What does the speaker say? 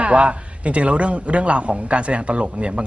ว่าจริงๆแล้วเรื่องราวของการแสดงตลกเนี่ยบาง